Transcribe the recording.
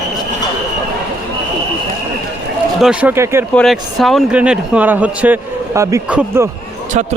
দর্শক, একের পর এক সাউন্ড গ্রেনেড মারা হচ্ছে বিক্ষুব্ধ ছাত্র।